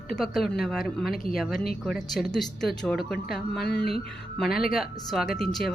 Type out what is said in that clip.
చుట్టుపక్కల ఉన్నవారు మనకి ఎవరిని కూడా చెడు దృష్టితో చూడకుండా మనల్ని మనలుగా స్వాగతించే.